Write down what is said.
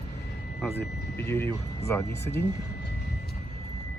У нас є підігрів задніх сидінь.